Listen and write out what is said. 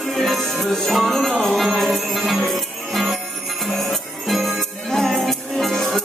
Christmas, one and all. Merry Christmas.